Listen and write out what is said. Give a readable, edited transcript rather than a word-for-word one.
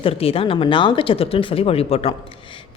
சதுர்த்தி தான் நம்ம நாக சதுர்த்தின்னு சொல்லி வழிபடுறோம்.